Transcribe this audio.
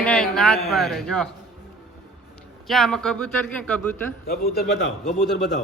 નહીં, ના જ પાડે. જો, ક્યાં આમાં કબૂતર? ક્યાં કબૂતર? કબૂતર બતાવો, કબૂતર બતાવો.